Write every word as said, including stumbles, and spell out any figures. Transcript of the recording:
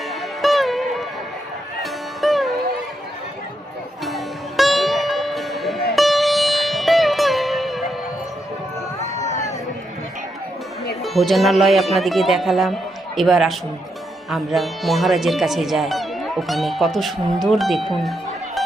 ভোজনালয় আপনাদেরকে দেখালাম। এবার আসুন আমরা মহারাজের কাছে যাই। ওখানে কত সুন্দর দেখুন।